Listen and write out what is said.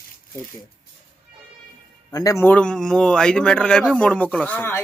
Okay, అంటే 5 మీటర్లు కలిపి మూడు ముక్కలు వస్తాయి.